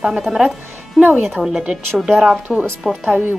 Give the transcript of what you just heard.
ዓ.ም ነው የተወለደችው። ደራርቱ ስፖርታዊ